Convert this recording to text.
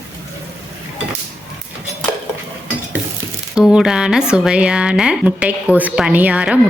சூடான சுவையான முட்டைக்கோஸ் பணியாரம்.